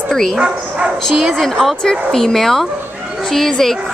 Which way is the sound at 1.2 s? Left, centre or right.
Centre.